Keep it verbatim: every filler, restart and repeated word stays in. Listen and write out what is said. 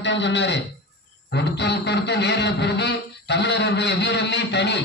சொன்னாரு. கொடுத்தோம் கொடுத்த நேர்ல பொருதி தமிழருடைய வீரமே தனி.